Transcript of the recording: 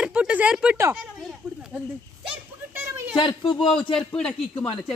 ചെരുപ്പിട്ടോ? എന്ത് ചെരുപ്പ് പോവും? ചെരുപ്പ് ഇട കിക്ക് മോനെ.